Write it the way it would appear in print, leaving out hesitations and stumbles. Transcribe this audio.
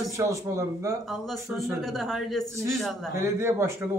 Çalışmalarında Allah sonuna kadar hayırlı etsin Siz inşallah. Belediye başkanı.